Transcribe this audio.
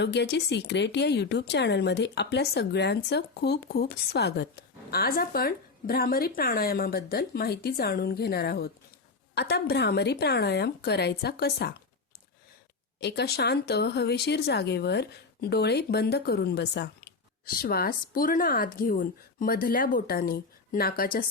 आरोग्याचे सिक्रेट या यूट्यूब चॅनलमध्ये आपल्या सगळ्यांचं खूप खूप स्वागत. आज आपण भ्रामरी प्राणायामाबद्दल माहिती जाणून घेणार आहोत. आता भ्रामरी प्राणायाम करायचा कसा? एका शांत हवेशीर जागेवर डोळे बंद करून बसा. श्वास पूर्ण आत घेऊन मधल्या बोटाने नाकाच्या.